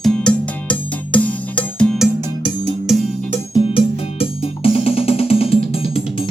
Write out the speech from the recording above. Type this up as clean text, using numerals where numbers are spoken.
(no speech)